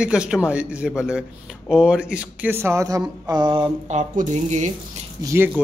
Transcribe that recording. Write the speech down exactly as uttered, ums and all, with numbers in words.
Customisable है। और इसके साथ हम आ, आपको देंगे ये।